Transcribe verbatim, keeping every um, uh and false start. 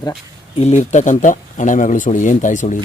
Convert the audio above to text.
ಇಲ್ಲಿರ್ತಕ್ಕಂಥ ಹಣೆಮಗಳು ಸುಳಿ ಏನು ತಾಯಿ ಸುಳಿ.